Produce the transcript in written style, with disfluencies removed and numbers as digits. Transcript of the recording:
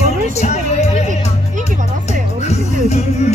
어르신들 인기 많았어요. 어르신들.